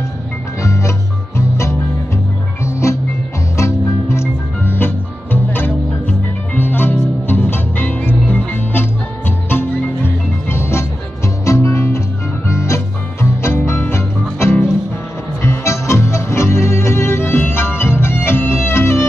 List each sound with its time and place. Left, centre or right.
0.6 s music: left